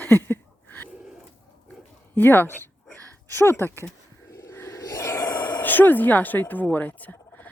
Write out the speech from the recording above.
Яш, що таке? Що з Яшею твориться?